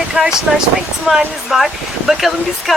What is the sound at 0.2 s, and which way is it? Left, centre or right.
Speech, centre.